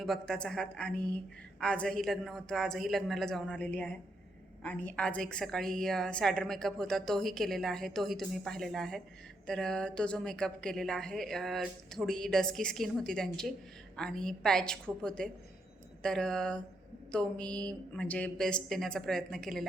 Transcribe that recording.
बघताच आहात. आणि आजही लग्न होतं, आजही लग्नाला जाऊन आलेली आहे. आणि आज एक सकाळी सॅडर मेकअप होता, तोही केलेला आहे, तोही तुम्ही पाहिलेला आहे. तर तो जो मेकअप केलेला आहे, थोडी डस्की स्किन होती त्यांची आणि पॅच खूप होते, तर तो मी म्हणजे बेस्ट देण्याचा प्रयत्न केलेला.